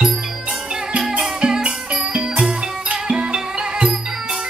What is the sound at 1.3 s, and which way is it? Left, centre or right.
Music, right.